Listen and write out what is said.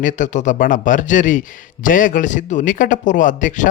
ನೇತೃತ್ವದ ಬಣ ಭರ್ಜರಿ ಜಯ ಗಳಿಸಿದ್ದು, ನಿಕಟಪೂರ್ವ ಅಧ್ಯಕ್ಷ.